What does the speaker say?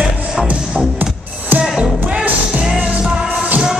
That your wish is my.